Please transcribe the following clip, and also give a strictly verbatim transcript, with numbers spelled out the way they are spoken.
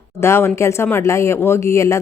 ಹೌದಾ, ಒಂದು ಕೆಲಸ ಮಾಡ್ಲಾ, ಹೋಗಿ ಎಲ್ಲ.